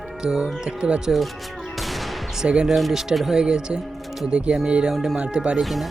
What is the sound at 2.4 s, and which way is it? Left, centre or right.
Speech, right.